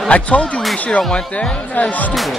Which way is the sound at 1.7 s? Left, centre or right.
Left.